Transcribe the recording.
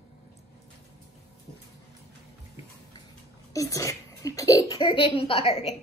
It's Cake Bar.